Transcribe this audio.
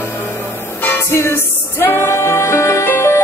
To stay.